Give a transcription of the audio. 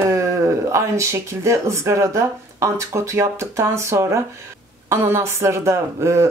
Aynı şekilde ızgarada antrikotu yaptıktan sonra ananasları da